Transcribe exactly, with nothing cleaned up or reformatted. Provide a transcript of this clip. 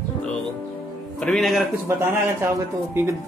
तो प्रवीण अगर कुछ बताना अगर चाहोगे तो, क्योंकि।